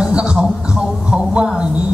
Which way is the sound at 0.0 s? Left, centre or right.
Centre.